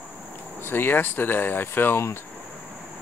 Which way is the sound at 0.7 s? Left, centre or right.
Left.